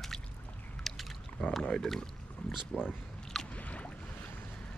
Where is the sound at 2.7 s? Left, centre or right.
Left.